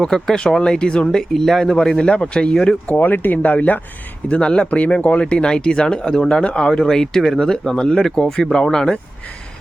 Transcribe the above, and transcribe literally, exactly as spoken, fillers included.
നമുക്കൊക്കെ shawl nighties ഉണ്ട്, ഇല്ല എന്ന് പറയുന്നില്ല. പക്ഷേ ഈ ഒരു ക്വാളിറ്റി ഉണ്ടാവില്ല. ഇത് നല്ല premium quality nighties ആണ്. അതുകൊണ്ടാണ് ആ ഒരു റേറ്റ് വരുന്നത്. നല്ലൊരു കോഫി ബ്രൗൺ ആണ്.